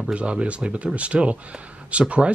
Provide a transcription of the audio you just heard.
Numbers, obviously, but there was still surprisingly